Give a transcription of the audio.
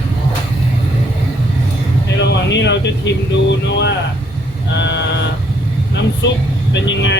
ในระหว่างนี้เราจะชิมดูนะว่า น้ำซุปเป็นยังไง